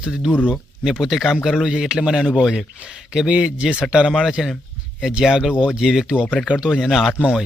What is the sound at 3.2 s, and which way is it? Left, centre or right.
Speech, right.